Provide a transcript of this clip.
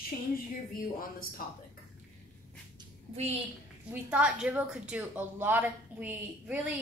Changed your view on this topic? We thought Jibo could do a lot of, we really